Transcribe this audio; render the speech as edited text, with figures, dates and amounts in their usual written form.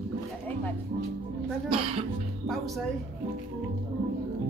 Ay, mal. Dale una pausa ahí.